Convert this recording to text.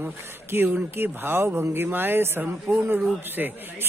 कि उनकी भाव भंगिमाएं संपूर्ण रूप से।